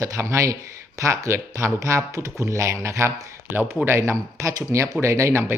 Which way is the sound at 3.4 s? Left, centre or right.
Right.